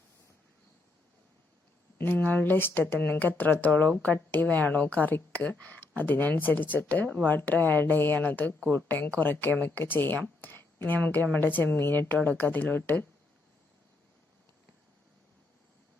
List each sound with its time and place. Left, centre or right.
2.0 s a woman's voice: left